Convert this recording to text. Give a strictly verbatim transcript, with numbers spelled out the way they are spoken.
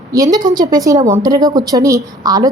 ఎందుకని చెప్పేసి ఇలా ఒంటరిగా కూర్చొని ఆలో.